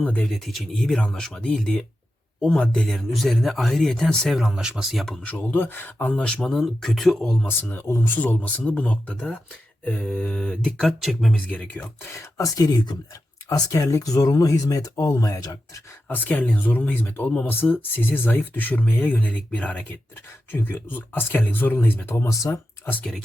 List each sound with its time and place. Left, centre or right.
0.0 s speech: centre
0.3 s speech: centre
4.4 s speech: centre
5.2 s speech: left
6.1 s speech: centre
7.4 s speech: left; by 11.3 s centre
11.3 s speech: left
12.4 s speech: left
13.6 s speech: left
16.0 s speech: left
20.5 s speech: left
22.1 s speech: left
22.8 s speech: left